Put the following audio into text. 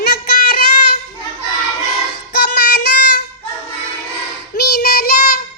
नकार, कमान, मिनल.